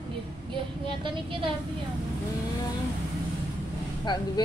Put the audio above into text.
Nggih, ngeten iki tapi anu. Gak duwe.